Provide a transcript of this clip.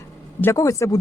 Для когось це буде.